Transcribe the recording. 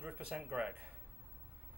100% Greg.